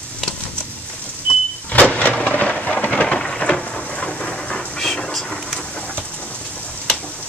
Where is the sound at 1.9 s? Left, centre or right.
Left.